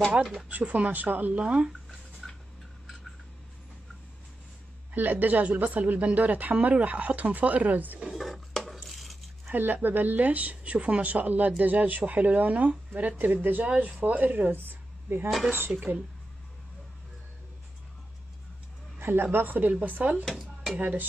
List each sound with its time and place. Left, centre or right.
0.2 s speech: centre
0.5 s speech: right
1.4 s speech: right
1.7 s dishes: centre
4.9 s speech: right
8.1 s dishes: centre
9.5 s speech: right
13.7 s speech: right
14.0 s speech: right
18.9 s speech: right
19.4 s speech: right